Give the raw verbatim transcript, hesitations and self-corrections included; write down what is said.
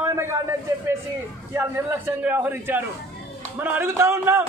కానీ అని చెప్పేసి ఇవాళ నిర్లక్ష్యంగా వ్యవహరించారు. మనం అడుగుతా ఉన్నాం.